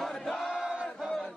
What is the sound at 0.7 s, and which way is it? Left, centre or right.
Battle cry, centre.